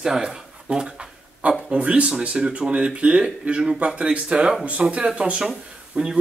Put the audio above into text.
Extérieur. Donc, hop, on visse, on essaie de tourner les pieds, les genoux partent à l'extérieur. Vous sentez la tension au niveau